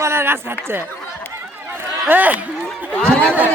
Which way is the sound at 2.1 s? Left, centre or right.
Right.